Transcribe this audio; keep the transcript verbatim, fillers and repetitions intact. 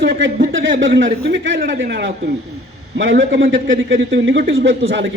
लोक आहेत, बुद्ध काय बघणार आहे, तुम्ही काय लढा देणार आहात तुम्ही? मला लोक म्हणतात कधी कधी, तुम्ही निगेटिव्ह बोलतो झालं की.